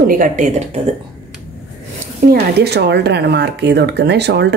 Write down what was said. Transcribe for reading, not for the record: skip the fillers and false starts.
തുണി കട്ട് ചെയ്തെടുത്തത്. ഇനി ആദ്യം ഷോൾഡറാണ് മാർക്ക് ചെയ്ത് കൊടുക്കുന്നത്. ഷോൾഡർ.